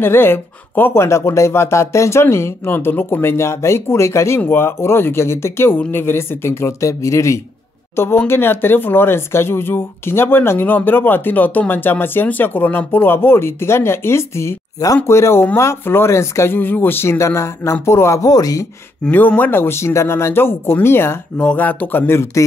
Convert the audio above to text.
Rep ko kwenda ku divert attention nontu nukumenya thaa ii kura ikaringwa urojukia giti kiu ni Felicity Nkirote Biriri. Untu bungi ni atiri, Florence Kajuju, kinya bwina ng'ina mbiro bwatinda utuma nchama cienu cia kurwa na Mpuru Aburi Tigania East, ga nkwire uma, Florence Kajuju gucindana na Mpuru Aburi ni umwe na gucindana na njogu kumia na ugatuka miruti.